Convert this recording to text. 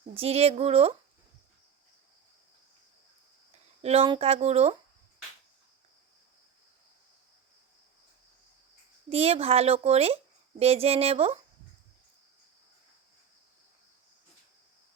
জিরে গুঁড়ো, লঙ্কা গুঁড়ো দিয়ে ভালো করে ভেজে নেব।